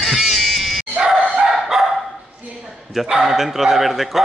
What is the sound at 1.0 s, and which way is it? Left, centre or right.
Dog, centre.